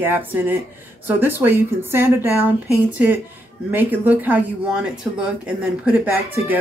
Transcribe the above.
Gaps in it. So this way you can sand it down, paint it, make it look how you want it to look, and then put it back together.